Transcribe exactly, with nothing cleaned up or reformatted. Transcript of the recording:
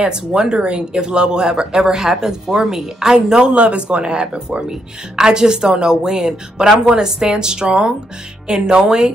Wondering if love will ever, ever happen for me. I know love is going to happen for me. I just don't know when, but I'm going to stand strong in knowing.